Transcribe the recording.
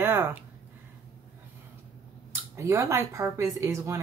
Yeah. Your life purpose is going